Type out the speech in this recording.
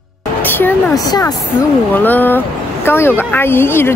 天呐，吓死我了！刚有个阿姨一直。